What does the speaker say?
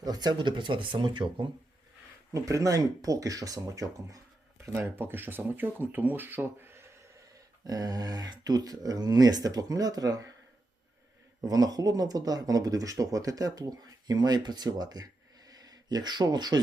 Це буде працювати самотьоком. Ну, принаймні, поки що самотьоком. Принаймні, поки що самотьоком, тому що тут низ теплоакумулятора, вона холодна вода, вона буде виштовхувати теплу і має працювати. Якщо от щось